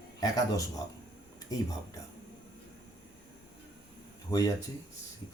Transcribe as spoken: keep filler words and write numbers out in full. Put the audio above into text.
একাদশ ভাব, এই ভাবটা হয়ে যাচ্ছে সিক্স।